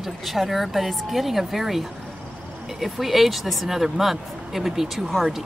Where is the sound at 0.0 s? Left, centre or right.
Centre.